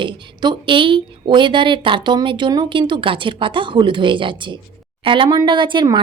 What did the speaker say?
তো এই ওয়েদারের তারতম্যের জন্য কিন্তু গাছের পাতা হলুদ হয়ে যাচ্ছে। অ্যালামান্ডা গাছের